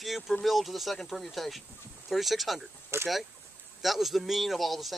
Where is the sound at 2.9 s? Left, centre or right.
Right.